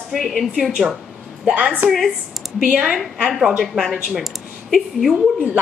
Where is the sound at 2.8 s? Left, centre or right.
Centre.